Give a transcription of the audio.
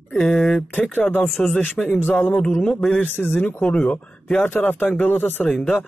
Tekrardan sözleşme imzalama durumu belirsizliğini koruyor. Diğer taraftan Galatasaray'ın da